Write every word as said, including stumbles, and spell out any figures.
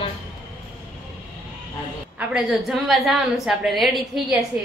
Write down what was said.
આપણે જો જમવા જવાનું છે, આપણે રેડી થઈ ગયા છે.